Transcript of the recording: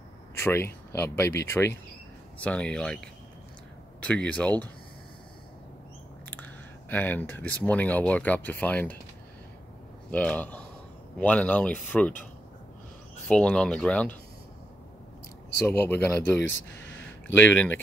tree, a baby tree. It's only like 2 years old. And this morning I woke up to find the one and only fruit fallen on the ground. So what we're going to do is leave it in the